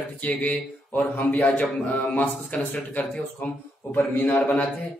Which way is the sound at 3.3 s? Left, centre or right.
Left.